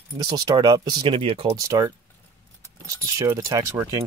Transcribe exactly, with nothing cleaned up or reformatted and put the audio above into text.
This will start up. This is gonna be a cold start, just to show the tach's working.